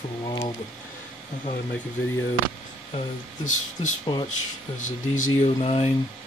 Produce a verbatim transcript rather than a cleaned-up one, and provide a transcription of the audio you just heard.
For a while, but I thought I'd make a video. Uh, this this watch is a D Z oh nine.